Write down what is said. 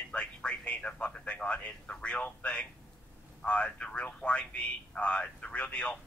Like spray paint that fucking thing on. It's the real thing. It's the real Flying V. It's the real deal.